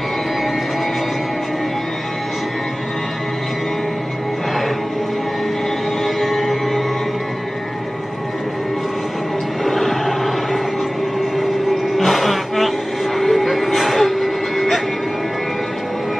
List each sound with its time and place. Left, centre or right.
6.0 s music: centre
9.7 s music: centre
12.0 s music: centre